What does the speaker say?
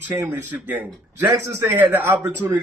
Championship game. Jackson State had the opportunity.